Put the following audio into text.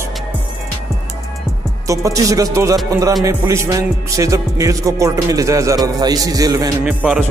तो 25 अगस्त 2015 में police van से जब नीरज को कोर्ट में ले जाया जा रहा था, इसी जेल वैन में पारस।